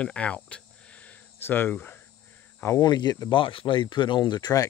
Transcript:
Out. So I want to get the box blade put on the track.